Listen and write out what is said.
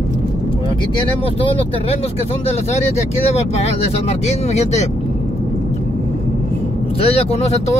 Pues aquí tenemos todos los terrenos que son de las áreas de aquí de San Martín, mi gente. Ustedes ya conocen todo.